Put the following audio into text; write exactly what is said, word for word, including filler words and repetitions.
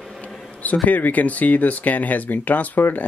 So here we can see the scan has been transferred.